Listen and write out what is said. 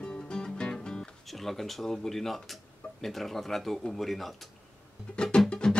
Això és la cançó del borinot, mentre retrato un borinot.